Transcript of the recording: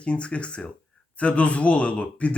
Кінських сил. Це дозволило.